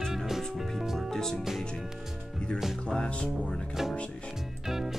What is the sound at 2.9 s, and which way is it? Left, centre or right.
Music, centre.